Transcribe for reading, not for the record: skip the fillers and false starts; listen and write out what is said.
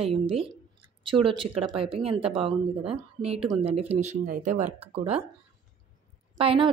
అయ్యింది. చూడొచ్చు ఇక్కడ పైపింగ్ ఎంత బాగుంది కదా, నీట్గా ఉందండి ఫినిషింగ్ అయితే, వర్క్ కూడా. పైన.